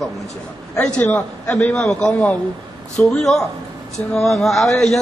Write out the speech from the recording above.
ပတ်ဝန်းကျင်မှာအဲ့အချိန်မှာအဲ့မိန်းမမကောင်းပါဘူးဆိုပြီးတော့ကျွန်တော်ကငါအားအရ